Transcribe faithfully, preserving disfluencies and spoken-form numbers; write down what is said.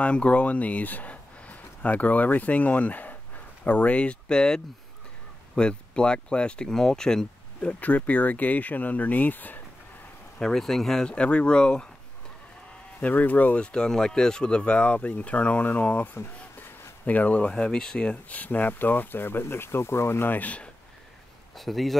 I'm growing these. I grow everything on a raised bed with black plastic mulch and drip irrigation underneath. Everything has, every row, every row is done like this with a valve that you can turn on and off. And they got a little heavy, see it snapped off there, but they're still growing nice. So these